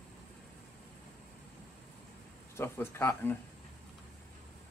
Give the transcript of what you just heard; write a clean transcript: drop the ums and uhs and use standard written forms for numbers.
Stuffed with cotton.